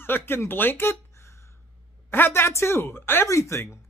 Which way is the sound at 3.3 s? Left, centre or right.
Left.